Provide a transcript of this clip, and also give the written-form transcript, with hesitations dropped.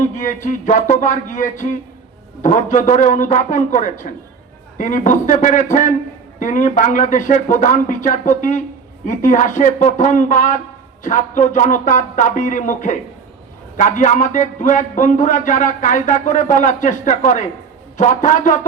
গিয়েছি, যতবার গিয়েছি ধৈর্য ধরে অনুধাবন করেছেন। তিনি বুঝতে পেরেছেন তিনি বাংলাদেশের প্রধান বিচারপতি, ইতিহাসে প্রথমবার ছাত্র জনতার দাবির মুখে। কাজে আমাদের দু এক বন্ধুরা যারা কায়দা করে বলার চেষ্টা করে, যথাযথ।